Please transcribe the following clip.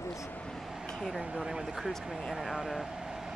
This catering building with the crew's coming in and out of.